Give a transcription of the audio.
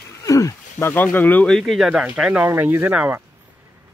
Bà con cần lưu ý cái giai đoạn trái non này như thế nào ạ?